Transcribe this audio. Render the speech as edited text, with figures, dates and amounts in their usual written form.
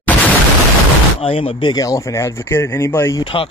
I am a big elephant advocate, and anybody you talk